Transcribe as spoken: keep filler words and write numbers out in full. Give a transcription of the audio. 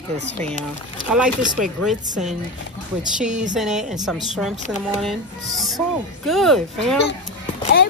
This, fam. I like this with grits and with cheese in it and some shrimps in the morning. So good, fam.